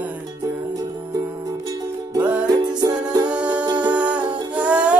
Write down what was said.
Berarti salah.